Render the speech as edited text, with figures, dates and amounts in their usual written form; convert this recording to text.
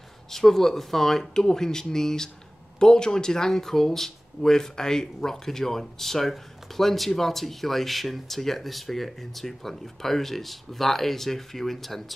Swivel at the thigh, double hinged knees, ball jointed ankles with a rocker joint. So plenty of articulation to get this figure into plenty of poses. That is if you intend to.